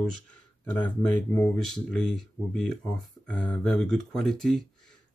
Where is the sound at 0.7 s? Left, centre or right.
Centre.